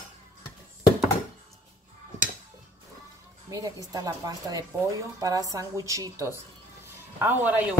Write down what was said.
Mira, aquí está la pasta de pollo para sanguchitos. Ahora yo